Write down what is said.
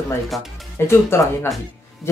नाही का? याचे उत्तर आहे नाही.